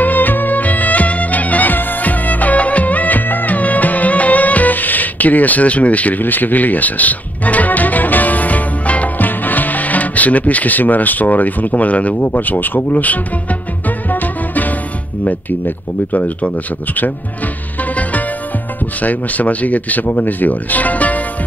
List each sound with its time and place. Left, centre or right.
0.0 s music: left
15.2 s speech: left
18.9 s speech: left